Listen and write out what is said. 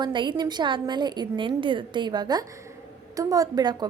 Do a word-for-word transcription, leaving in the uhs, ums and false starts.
ಒಂದು ಐದು ನಿಮಿಷ ಆದಮೇಲೆ ಇದು ನೆಂದಿರುತ್ತೆ. ಇವಾಗ ತುಂಬ ಹೊತ್ತು ಬಿಡೋಕೆ.